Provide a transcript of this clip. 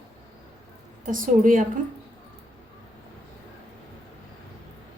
आता सोडूया आपण.